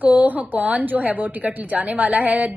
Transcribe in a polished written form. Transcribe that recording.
को कौन जो है वो टिकट ले जाने वाला है।